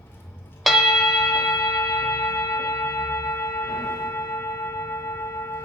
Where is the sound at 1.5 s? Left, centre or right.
Left.